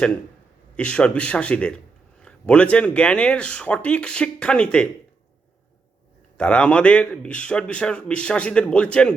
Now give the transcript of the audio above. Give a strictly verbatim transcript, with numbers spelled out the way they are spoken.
ঈশ্বর বিশ্বাসীদের বলেছেন জ্ঞানের সঠিক শিক্ষা নিতে। তারা আমাদের ঈশ্বর বিশ্বাস বিশ্বাসীদের বলছেন।